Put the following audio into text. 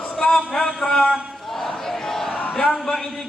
Staf Helcra yang berintegritas.